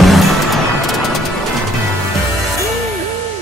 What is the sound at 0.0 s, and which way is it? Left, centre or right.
Music, centre.